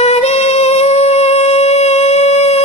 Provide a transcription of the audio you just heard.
रे।